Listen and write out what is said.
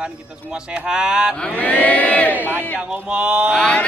Kita semua sehat. Amin. Panjang umur.